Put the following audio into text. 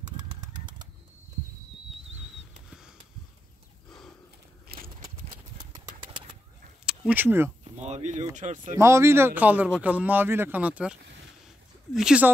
Uçmuyor. Maviyle uçarsa Maviyle kaldır bakalım. Maviyle kanat ver. 2 saat.